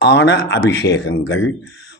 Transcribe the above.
ஆன அபிஷேகங்கள்.